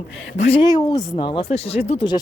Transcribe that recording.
Боже, я його узнала. Слышишь, іду тут уже.